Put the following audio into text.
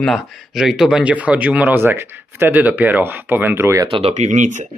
Że i tu będzie wchodził mrozek, wtedy dopiero powędruje to do piwnicy.